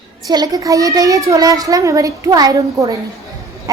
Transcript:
ছেলেকে খাইয়ে টাইয়ে চলে আসলাম, এবার একটু আয়রন করে নিই।